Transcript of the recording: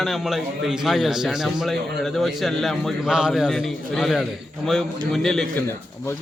നമ്മൾ ഫേസ് ചെയ്യുന്നത്. അല്ലാണ്ട് നമ്മള് ഇടതുപക്ഷമല്ല നമുക്ക് ഇവിടെ മുന്നണി ഒരു നമ്മൾ മുന്നിൽ നിൽക്കുന്നത്. നമുക്ക്.